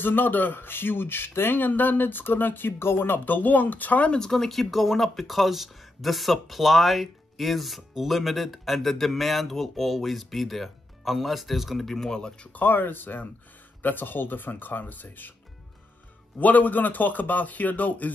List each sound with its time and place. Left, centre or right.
0.0 s speech: left
4.2 s speech: centre
11.8 s speech: centre
12.5 s speech: left
16.3 s speech: left